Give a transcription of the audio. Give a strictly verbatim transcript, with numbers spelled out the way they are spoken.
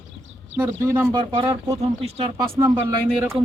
আপনার দুই নাম্বার পাড়ার প্রথম পৃষ্ঠার পাঁচ নাম্বার লাইনে এরকম।